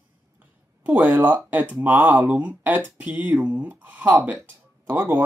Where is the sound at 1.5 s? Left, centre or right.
Right.